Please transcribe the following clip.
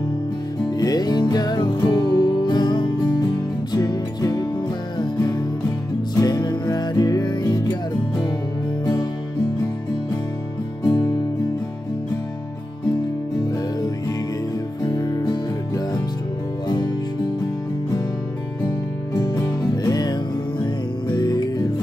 You ain't gotta hold on. Take my hand. I'm standing right here, you gotta hold on. Well, he gave her a dime store watch and a ring made.